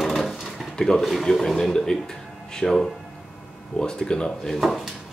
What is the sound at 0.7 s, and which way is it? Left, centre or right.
Speech, centre.